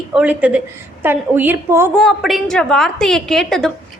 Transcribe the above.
ஒலித்தது. தன் உயிர் போகும் அப்படின்ற வார்த்தையை கேட்டதும்.